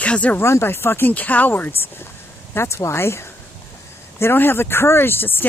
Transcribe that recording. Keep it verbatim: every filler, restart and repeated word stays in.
Because they're run by fucking cowards. That's why. They don't have the courage to stand.